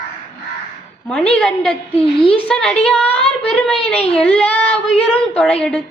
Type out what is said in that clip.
மணிகண்டத்து ஈசன் அடியார் பெருமையினை எல்லா உயிரும் தொழையெடுத்து.